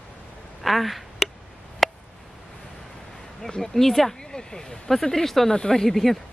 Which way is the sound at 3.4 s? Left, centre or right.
Centre.